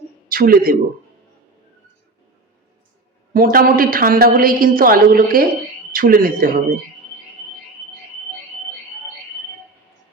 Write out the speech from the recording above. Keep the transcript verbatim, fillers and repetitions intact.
ছুলে দেব। মোটামুটি ঠান্ডা হলেই কিন্তু আলুগুলোকে ছুলে নিতে হবে।